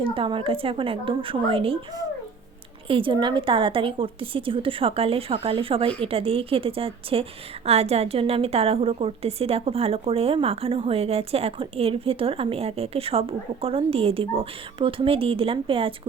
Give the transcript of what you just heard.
কিন্তু আমার কাছে এখন একদম সময় নেই, এই জন্য আমি তাড়াতাড়ি করতেছি। যেহেতু সকালে সকালে সবাই এটা দিয়েই খেতে চাচ্ছে, আর যার জন্য আমি তাড়াহুড়ো করতেছি। দেখো ভালো করে মাখানো হয়ে গেছে। এখন এর ভেতর আমি একে একে সব উপকরণ দিয়ে দিব। প্রথমে দিয়ে দিলাম পেঁয়াজ।